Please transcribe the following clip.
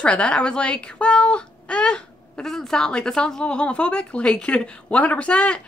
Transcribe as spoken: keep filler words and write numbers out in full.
Read that, I was like, well, eh, that doesn't sound like, that sounds a little homophobic, like one hundred percent.